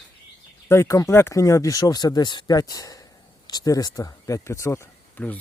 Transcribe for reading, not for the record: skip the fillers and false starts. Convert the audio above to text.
Та й комплект мені обійшовся десь в 5400, 5500 плюс.